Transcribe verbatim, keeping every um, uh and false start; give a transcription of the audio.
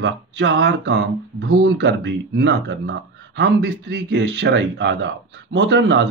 वक्त चार काम भूल कर भी ना करना। हम बिस्तरी के शरई आदाब। मोहतरम।